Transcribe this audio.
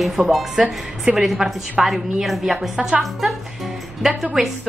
Info box se volete partecipare, unirvi a questa chat. Detto questo,